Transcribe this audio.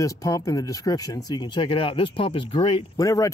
This pump in the description so you can check it out. This pump is great. Whenever I